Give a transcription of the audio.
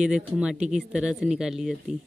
ये देखो माटी किस तरह से निकाली जाती।